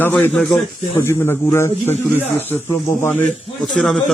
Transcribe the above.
Dawaj jednego, wchodzimy na górę, ten, który jest jeszcze plombowany, otwieramy.